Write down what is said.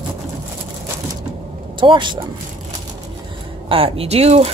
to wash them. You do